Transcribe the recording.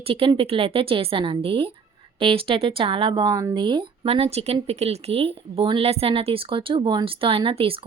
Chicken pickle అయితే చేశానండి. Taste అయితే చాలా బాగుంది. మనం చికెన్ పికిల్కి బోన్లెస్ అయినా తీసుకోవచ్చు, బోన్స్తో అయినా తీసుకోవచ్చు.